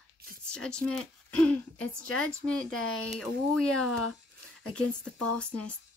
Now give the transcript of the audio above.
It's judgment. It's judgment day. Oh yeah. Against the falseness.